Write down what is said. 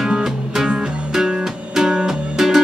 (no speech)